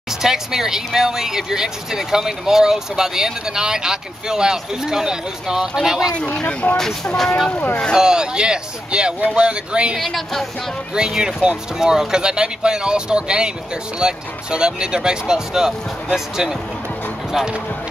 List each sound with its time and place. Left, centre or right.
0.2 s speech: centre
6.4 s speech: left
6.8 s speech: centre
7.5 s speech: left
7.9 s speech: centre
9.9 s a woman's voice: centre
11.0 s speech: centre